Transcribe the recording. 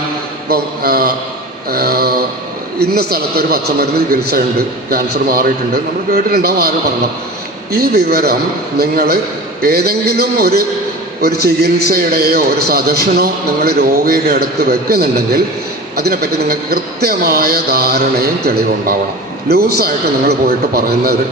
ഇപ്പം ഇന്ന സ്ഥലത്തൊരു പച്ചമരുന്ന് ചികിത്സയുണ്ട്, ക്യാൻസർ മാറിയിട്ടുണ്ട്, നമ്മൾ കേട്ടിട്ടുണ്ടാവും, ആരും പറഞ്ഞു. ഈ വിവരം നിങ്ങൾ ഏതെങ്കിലും ഒരു ചികിത്സയുടെയോ ഒരു സജഷനോ നിങ്ങൾ രോഗിയുടെ അടുത്ത് വെക്കുന്നുണ്ടെങ്കിൽ അതിനെപ്പറ്റി നിങ്ങൾക്ക് കൃത്യമായ ധാരണയും തെളിവുണ്ടാവണം. ലൂസായിട്ട് നിങ്ങൾ പോയിട്ട് പറയുന്ന ഒരു